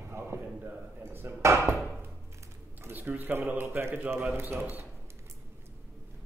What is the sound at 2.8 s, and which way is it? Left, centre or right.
Speech, right.